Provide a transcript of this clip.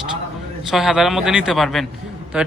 6000-এর মধ্যে নিতে পারবেন। তো।